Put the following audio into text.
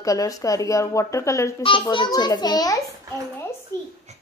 Colours कर रही है और वाटर कलर्स भी बहुत अच्छे लगे।